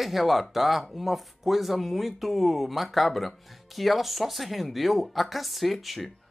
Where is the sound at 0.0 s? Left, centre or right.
Centre.